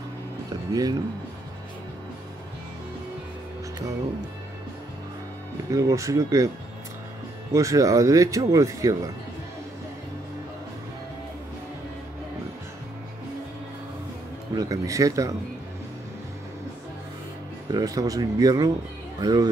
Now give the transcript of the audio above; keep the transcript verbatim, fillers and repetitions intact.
También. Costado. Y aquí el bolsillo que puede ser a la derecha o a la izquierda. Una camiseta. Pero ahora estamos en invierno.